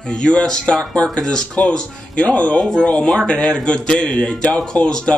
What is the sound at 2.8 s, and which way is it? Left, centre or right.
Speech, left.